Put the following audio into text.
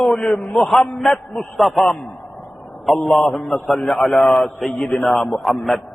Muhammed Mustafa'm. Allahümme salli ala seyyidina Muhammed.